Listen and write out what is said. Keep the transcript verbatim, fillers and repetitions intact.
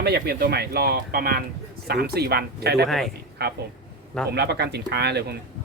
ไม่อยากเปลี่ยนตัวใหม่รอประมาณ สามสี่ วัน เดี๋ยวดูให้ ใช้ได้ปกติครับผม เนอะ ผมรับประกันสินค้าเลยพวกนี้